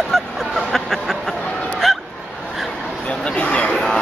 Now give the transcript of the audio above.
你飲得邊樣啊？